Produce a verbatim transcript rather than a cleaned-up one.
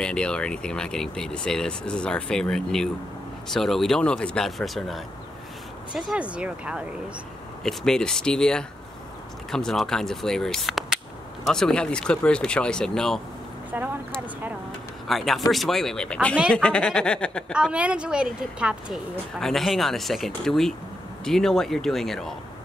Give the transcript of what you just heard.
Brand deal or anything. I'm not getting paid to say this. This is our favorite new soda. We don't know if it's bad for us or not. This has zero calories. It's made of stevia. It comes in all kinds of flavors. Also, we have these clippers, but Charlie said no. Because I don't want to cut his head off. All right, now first of all, wait, wait, wait, wait. I'll, man I'll, manage, I'll manage a way to decapitate you. All right, now hang on a second. Do we, do you know what you're doing at all?